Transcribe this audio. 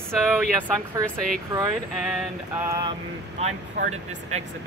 So yes, I'm Clarissa Ackroyd, and I'm part of this exhibition.